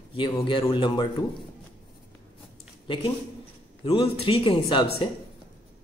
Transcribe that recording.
ये हो गया रूल नंबर 2। लेकिन रूल 3 के हिसाब से।